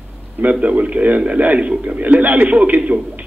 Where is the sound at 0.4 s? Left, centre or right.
Right.